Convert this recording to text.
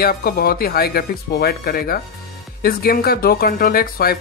ये आपको बहुत ही high graphics provide करेगा। इस गेम का दो कंट्रोल है, एक स्वाइप।